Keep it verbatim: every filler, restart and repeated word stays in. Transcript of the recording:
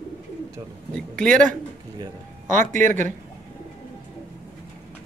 चलो जी क्लियर है? क्लियर है। आँख क्लियर करें।